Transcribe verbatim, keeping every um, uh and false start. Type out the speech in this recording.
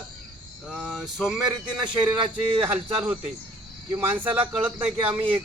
अ, सौम्य रीतीनं शरीराची हालचाल होते की माणसाला कळत नाही की आम्ही.